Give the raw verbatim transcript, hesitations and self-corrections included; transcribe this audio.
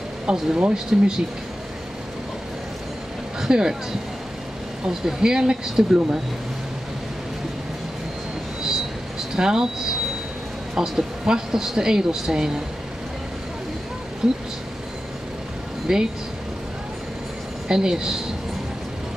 Als de mooiste muziek. Geurt als de heerlijkste bloemen. Straalt als de prachtigste edelstenen. Doet, weet en is.